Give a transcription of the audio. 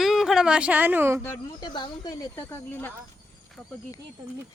ಕಣಮ್ಮ ಶಾನು. ದೊಡ್ಡ ಮೂಟೆ ಬಾವನ್ ಕೈಲಿ ಎತ್ತಕ್ಕಾಗ್ಲಿಲ್ಲ ಪಾಪ. ಗೀತಿ ತಂದು.